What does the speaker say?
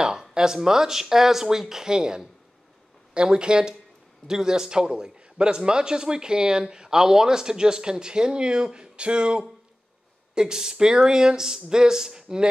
Now, as much as we can, and we can't do this totally, but as much as we can, I want us to just continue to experience this